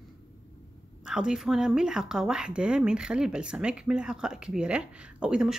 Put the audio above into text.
حضيف هنا ملعقة واحدة من خل البلسمك، ملعقة كبيرة، أو إذا مش.